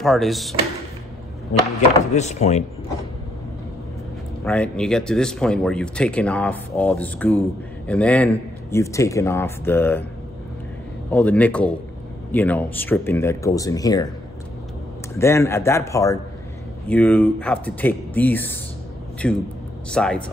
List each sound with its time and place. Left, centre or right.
0.0 s speech: centre
2.1 s speech: left
4.5 s speech: centre
11.1 s speech: centre
15.1 s speech: centre